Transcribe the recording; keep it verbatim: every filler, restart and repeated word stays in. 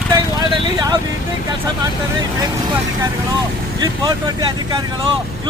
ವಾರ್ಡಲ್ಲಿ ಯಾವ ರೀತಿ ಕೆಲಸ ಮಾಡ್ತಾರೆ ಈ ಬೇಕುಂಬ ಅಧಿಕಾರಿಗಳು, ಈ ಫೋರ್ ಟ್ವೆಂಟಿ ಅಧಿಕಾರಿಗಳು?